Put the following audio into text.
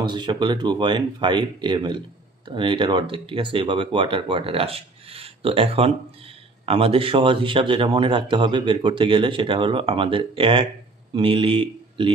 হিসাব করলে 2.5 ml, তাহলে এটার অর্ধেক, ঠিক আছে? এভাবে কোয়ার্টার কোয়ার্টারে আসে। তো এখন আমাদের সহজ হিসাব যেটা মনে রাখতে হবে বের করতে গেলে, সেটা হলো আমাদের 1 মিলি।